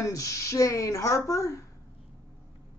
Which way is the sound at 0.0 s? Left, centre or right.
Left.